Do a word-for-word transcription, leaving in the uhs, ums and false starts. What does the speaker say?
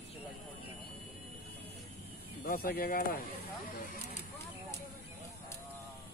दस है कि ग्यारह है?